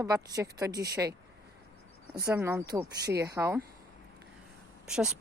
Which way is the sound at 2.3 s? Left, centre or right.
Centre.